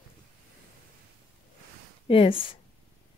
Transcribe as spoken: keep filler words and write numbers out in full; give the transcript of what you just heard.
Yes.